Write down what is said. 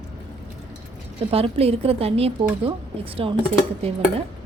இந்த பருப்பில் இருக்கிற தண்ணியே போதும், எக்ஸ்ட்ரா ஒன்றும் சேர்க்க தேவையில்ல.